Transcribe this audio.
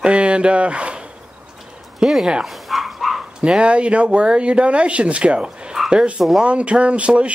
And anyhow, now you know where your donations go. There's the long-term solution.